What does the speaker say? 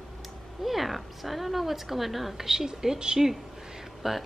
Yeah, so I don't know what's going on because she's itchy. But